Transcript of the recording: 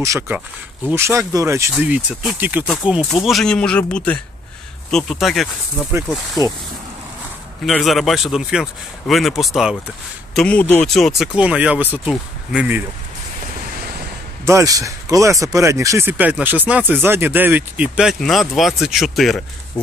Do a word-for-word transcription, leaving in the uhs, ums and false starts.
Глушака. Глушак, до речі, дивіться, тут тільки в такому положенні може бути. Тобто, так як, наприклад, хто. Ну, як зараз бачите, Донфенг ви не поставите. Тому до цього циклона я висоту не міряв. Далі. Колеса передні шість і п'ять на шістнадцять, задні дев'ять і п'ять на двадцять чотири.